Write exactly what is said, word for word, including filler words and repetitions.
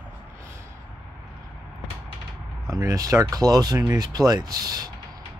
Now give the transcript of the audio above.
I'm gonna start closing these plates.